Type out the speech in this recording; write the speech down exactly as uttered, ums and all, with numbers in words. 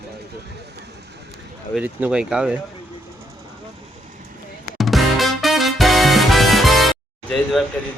આવી રીતનું કંઈક આવે. જય દ્વારકાધીશ.